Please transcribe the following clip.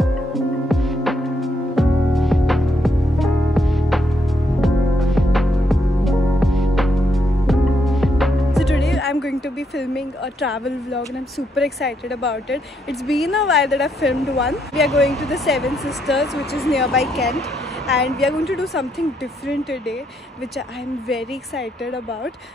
So today I'm going to be filming a travel vlog and I'm super excited about it. It's been a while that I've filmed one. We are going to the Seven Sisters, which is nearby Kent, and we are going to do something different today, which I'm very excited about.